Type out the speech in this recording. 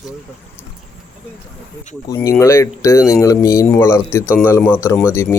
കുഞ്ഞുങ്ങളെ ഇട്ട് നിങ്ങൾ മീൻ വളർത്തി തന്നാൽ മാത്രം മതി.